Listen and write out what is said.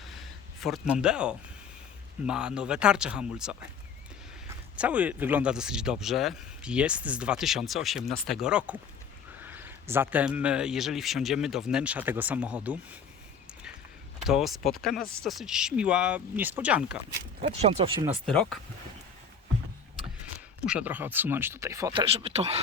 Ford Mondeo ma nowe tarcze hamulcowe. Cały wygląda dosyć dobrze, jest z 2018 roku. Zatem jeżeli wsiądziemy do wnętrza tego samochodu, to spotka nas dosyć miła niespodzianka. 2018 rok. Muszę trochę odsunąć tutaj fotel, żeby to